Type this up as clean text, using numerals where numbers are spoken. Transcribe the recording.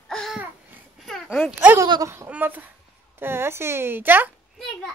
응, 아이고, 아이고, 아이고, 엄마도. 자, 시작. 내가.